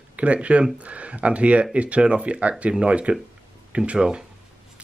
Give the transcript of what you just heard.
connection, and here is turn off your active noise control.